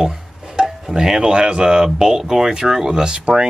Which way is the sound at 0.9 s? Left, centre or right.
Centre.